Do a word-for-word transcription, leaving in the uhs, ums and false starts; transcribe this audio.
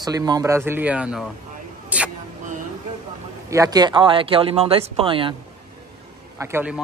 Limão brasiliano. E aqui, ó, aqui é o limão da Espanha. Aqui é o limão.